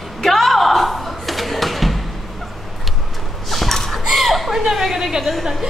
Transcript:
Go! We're never going to get this done.